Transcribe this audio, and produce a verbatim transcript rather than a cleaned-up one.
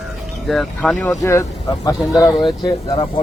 যে স্থানীয় যে বাসিন্দারা রয়েছে, যারা।